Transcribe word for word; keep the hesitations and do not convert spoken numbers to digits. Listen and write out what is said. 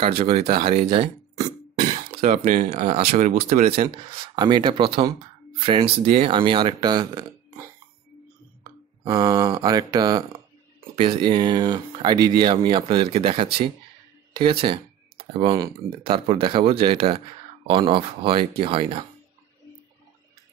কার্যকারিতা হারিয়ে যায়। তো আপনি আশা করি বুঝতে পেরেছেন। আমি এটা প্রথম ফ্রেন্ডস দিয়ে আমি আরেকটা আরেকটা পেজ আইডি দিয়ে আমি আপনাদেরকে দেখাচ্ছি, ঠিক আছে? এবং তারপর দেখাবো যে এটা অন অফ হয় কি হয় না।